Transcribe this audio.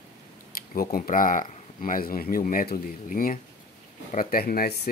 Vou comprar mais uns 1000 metros de linha para terminar esse.